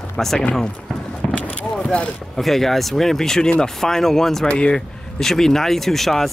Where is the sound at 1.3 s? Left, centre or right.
Left.